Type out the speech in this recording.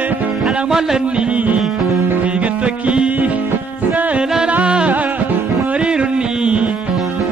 ዕላማ ኣለኒ ከይገድፈኪ ዘለላ መሪሩኒ።